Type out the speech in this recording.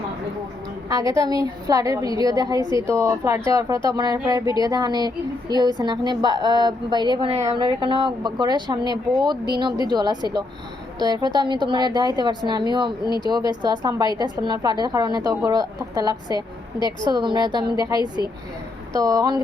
আগে তো আমি ফ্লাডের ভিডিও দেখাইছি, তো ফ্লাড যাওয়ার পরে তো আমার এরপরে ভিডিও দেখানোর ইয়ে হয়েছে না। এখানে বাইরে মানে আমরা এখানে ঘরের সামনে বহুত দিন অবধি জল আছিল। তো এরপরে তো আমি তোমরা দেখাইতে পারছি না, আমিও নিজেও ব্যস্ত আসলাম, বাড়িতে আসলাম না ফ্লাডের কারণে, তো ঘরে থাকতে লাগছে। দেখছো তো তোমরা, তো আমি দেখাইছি। তো এখন।